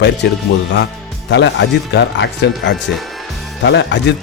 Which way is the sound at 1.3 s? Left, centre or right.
Left.